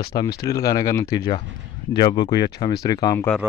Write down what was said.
सस्ता मिस्त्री लगाने का नतीजा, जब कोई अच्छा मिस्त्री काम कर रहा।